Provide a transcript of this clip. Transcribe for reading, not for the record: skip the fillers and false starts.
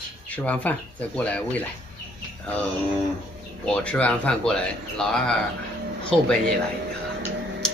吃完饭再过来喂奶。然后我吃完饭过来，老二后半夜来啊。